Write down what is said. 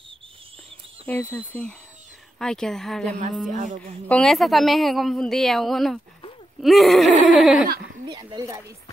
Es así. Hay que dejarla. Demasiado bonito. Con esa también se confundía uno. Bien delgadita.